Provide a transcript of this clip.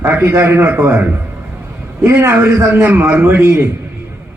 ബാക്കി കാര്യങ്ങളൊക്കെ വേണം. ഇതിനവർ തന്ന മറുപടിയിൽ.